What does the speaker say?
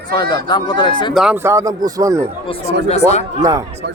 6 দাঁত। দাম কত রাখছেন? দাম চা দাম 55। 55। বেচা? না।